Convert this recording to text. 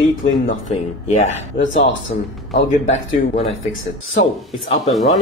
Completely nothing. Yeah, that's awesome. I'll get back to you when I fix it. So, it's up and running.